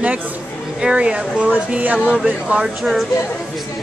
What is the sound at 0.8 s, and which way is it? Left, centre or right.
Speech, centre.